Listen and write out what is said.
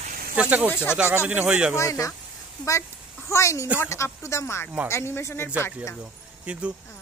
চেষ্টা করছে, হয়তো আগামী দিনে হয়ে যাবে হয়তো, বাট হয়নি, not up to the mark অ্যানিমেশনের পার্টটা। কিন্তু।